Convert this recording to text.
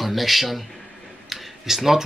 Connection. It's not.